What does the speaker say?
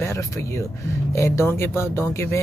Better for you. And don't give up, don't give in.